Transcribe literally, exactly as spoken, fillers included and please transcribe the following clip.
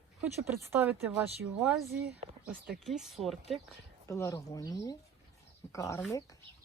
Хочу представити вашій увазі ось такий сортик пеларгонії, карлик.